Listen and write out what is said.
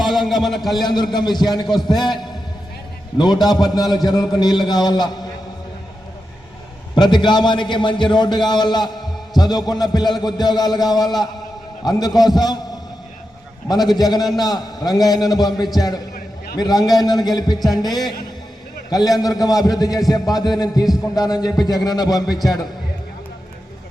భాగంగా మన కళ్యాణదుర్గం విషయానికి వస్తే 114 చెరువులకు నీళ్లు కావాలా, ప్రతి గ్రామానికి మంచి రోడ్డు కావాలా, చదువుకున్న పిల్లలకు ఉద్యోగాలు కావాలా. అందుకోసం మనకు జగనన్న రంగయ్యన్నను పంపించాడు. మీరు రంగయ్యన్నను గెలిపించండి, కళ్యాణదుర్గం అభివృద్ధి చేసే బాధ్యత నేను తీసుకుంటానని చెప్పి జగనన్న పంపించాడు.